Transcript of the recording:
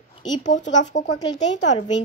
E Portugal ficou com aquele território.